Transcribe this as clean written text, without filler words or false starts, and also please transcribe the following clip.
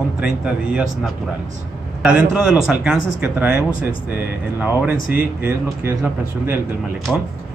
30 días naturales. Adentro de los alcances que traemos en la obra en sí es lo que es la ampliación del malecón.